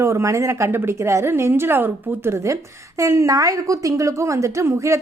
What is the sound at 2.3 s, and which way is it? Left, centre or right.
A woman's voice, right.